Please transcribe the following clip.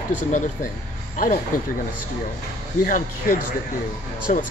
Is another thing. I don't think you're going to steal. We have kids that do. So it's